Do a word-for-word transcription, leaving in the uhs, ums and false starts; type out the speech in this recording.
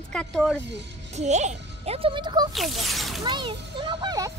quatorze. Quê? Eu tô muito confusa. Mas tu não parece.